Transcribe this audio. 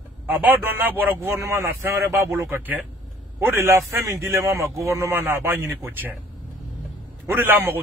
A b'a dɔn n'a bɔra gouvernement na, fɛn wɛrɛ b'a bolo ka kɛ. O de la, fɛn min dilen b'a ma gouvernement na, a b'a ɲini k'o tiɲɛ. O de la a mago.